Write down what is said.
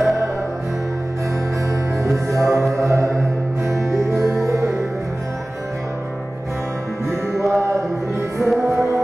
It's alright, yeah. You are the reason.